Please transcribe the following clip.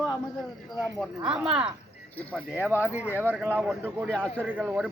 அமிர்தத்தை தான் போடணும். ஆமா. இப்ப தேவாதி தேவர்களா ஒன்று கூடி அசுரர்கள் ஒரு.